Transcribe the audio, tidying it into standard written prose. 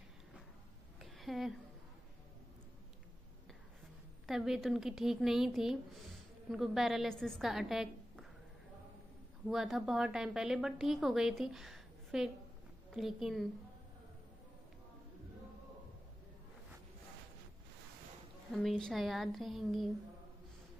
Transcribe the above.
खैर, तबीयत उनकी ठीक नहीं थी, उनको पैरालिसिस का अटैक हुआ था बहुत टाइम पहले, बट ठीक हो गई थी फिर, लेकिन हमेशा याद रहेंगी।